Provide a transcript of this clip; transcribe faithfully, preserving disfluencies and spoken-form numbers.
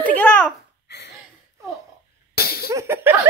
Take it off.